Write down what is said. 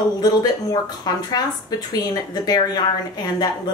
A little bit more contrast between the bare yarn and that